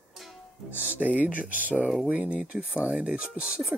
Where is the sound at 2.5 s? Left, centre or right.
Right.